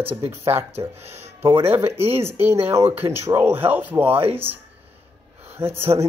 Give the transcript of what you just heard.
That's a big factor. But whatever is in our control health-wise, that's something.